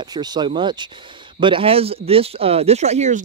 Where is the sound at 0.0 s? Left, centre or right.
Centre.